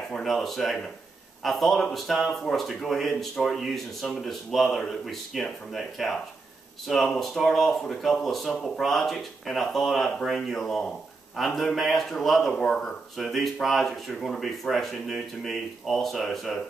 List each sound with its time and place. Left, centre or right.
0.2 s speech: centre
13.2 s speech: centre